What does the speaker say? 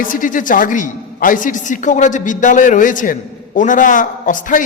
ICT যে চাকরি, ICT শিক্ষকরা যে বিদ্যালয়ে রয়েছেন, ওনারা অস্থায়ী।